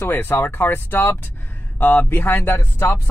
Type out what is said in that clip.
Away. So our car stopped behind that stop.